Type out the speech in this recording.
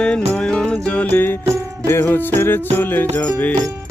নয়ন জলে, দেহ ছেড়ে চলে যাবে।